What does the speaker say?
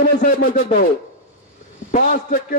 साहेब म्हणतात भाऊ 5%.